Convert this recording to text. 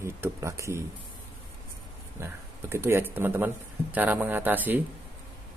Hidup lagi. Nah, begitu ya teman-teman cara mengatasi.